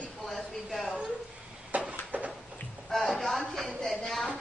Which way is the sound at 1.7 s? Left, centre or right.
Right.